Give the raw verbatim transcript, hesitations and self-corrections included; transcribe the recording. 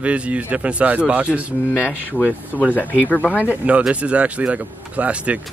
Is you use different size boxes. So it's just mesh with, what is that, paper behind it? No, this is actually like a plastic.